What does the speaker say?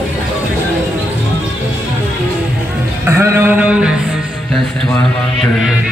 Hello, test, test, 1, 2.